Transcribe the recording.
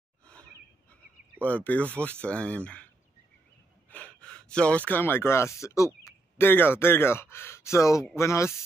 What a beautiful thing. So I was cutting my grass. Oh, there you go, there you go. So when I was